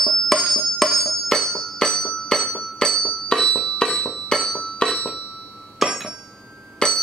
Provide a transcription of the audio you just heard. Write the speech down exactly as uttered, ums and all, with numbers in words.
(no speech)